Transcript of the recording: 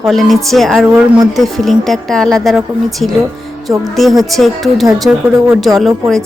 কলে নিচ্ছে, আর ওর মধ্যে ফিলিংটা একটা আলাদা রকমই ছিল। চোখ দিয়ে হচ্ছে একটু ঝরঝর করে ওর জলও পড়েছে।